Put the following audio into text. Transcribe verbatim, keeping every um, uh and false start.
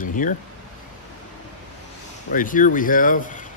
In here. Right here we have